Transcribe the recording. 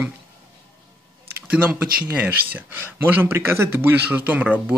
Ты нам подчиняешься. Можем приказать, ты будешь ртом работать.